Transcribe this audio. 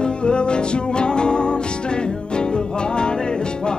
Lover to understand the hardest part.